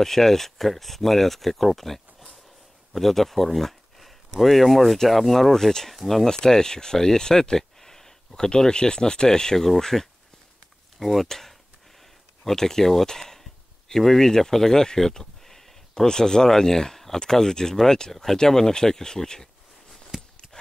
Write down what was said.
Возвращаясь к сморенской крупной. Вот эта форма. Вы ее можете обнаружить на настоящих сайтах. Есть сайты, у которых есть настоящие груши. Вот. Вот такие вот. И вы, видя фотографию эту, просто заранее отказывайтесь брать, хотя бы на всякий случай.